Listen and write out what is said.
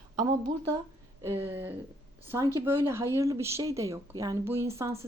Ama burada sanki böyle hayırlı bir şey de yok. Yani bu insan